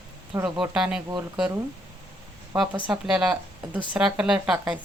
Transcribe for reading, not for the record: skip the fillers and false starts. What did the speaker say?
थोडं बोटाने गोल करून वापस आपल्याला दुसरा कलर टाकायचा.